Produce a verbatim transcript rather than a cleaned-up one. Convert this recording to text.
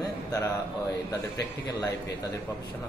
তারা ওই তাদের প্র্যাকটিক্যাল লাইফে, তাদের প্রফেশনাল।